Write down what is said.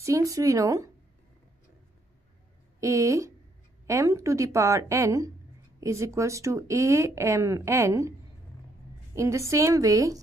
Since we know a m to the power n is equals to AMN, in the same way